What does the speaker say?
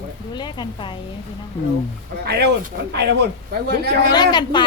ดูแลกันไปพี่น้อง มันไปแล้วพุ่นมันไปแล้วพุ่น ไปเว้ย ดูแลกันไป